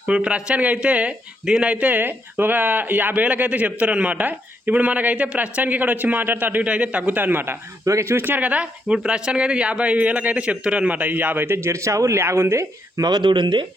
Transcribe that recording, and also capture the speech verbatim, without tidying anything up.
ఇప్పుడు ప్రస్తుతానికి అయితే దీని అయితే ఒక యాభై వేలకైతే చెప్తారు అనమాట. ఇప్పుడు మనకైతే ప్రస్తుతానికి ఇక్కడ వచ్చి మాట్లాడితే అటు ఇటు అయితే తగ్గుతాయి అనమాట. ఓకే, చూసినారు కదా, ఇప్పుడు ప్రస్తుతానికి అయితే యాభై వేలకైతే చెప్తారు అనమాట. ఈ యాభై అయితే జెర్సీ ఆవు, ల్యాగ్ ఉంది, మగ దూడు ఉంది.